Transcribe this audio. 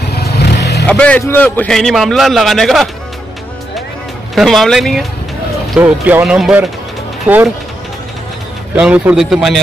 अबे इसमें तो कुछ है ही नहीं मामला लगाने का, मामला ही नहीं है। तो प्याव नंबर 4 देखते पानी।